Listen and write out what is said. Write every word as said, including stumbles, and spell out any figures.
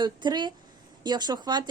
Три, якщо хватить.